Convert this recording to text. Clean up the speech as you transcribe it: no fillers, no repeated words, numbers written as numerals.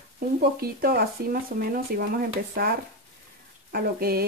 Un poquito así más o menos, y vamos a empezar a lo que